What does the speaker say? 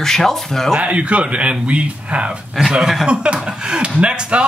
Shelf, though. That you could, and we have. So, next up.